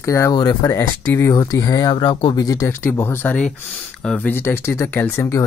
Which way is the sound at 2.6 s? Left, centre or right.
Left.